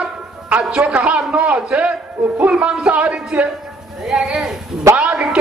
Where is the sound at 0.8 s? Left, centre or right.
Right.